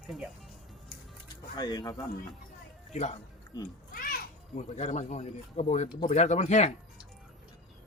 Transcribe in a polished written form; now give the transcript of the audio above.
ครึ่งเดียว ไปเองครับซ้ำครับ กีฬา อืม มือประหยัดน้ำมันของอยู่ดีก็บ่ประหยัดแต่มันแห้ง